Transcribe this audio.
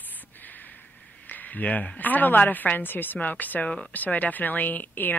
Yeah. I have a lot of friends who smoke, so I definitely,